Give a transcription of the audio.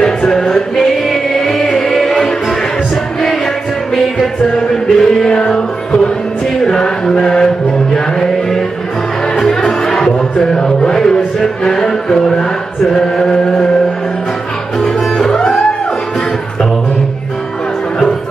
เธอนี้ ฉันก็อยากจะมีแค่เธอคนเดียว คนที่รักและห่วงใย บอกเธอเอาไว้ว่าฉันนั้นก็รักเธอ ต่อ